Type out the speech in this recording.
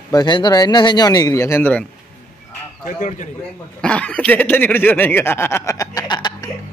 இப்போ செந்துரன் என்ன செஞ்சோம் நிற்கிறீங்க? செந்துரன் தேத்தண்ணி குடிச்சு.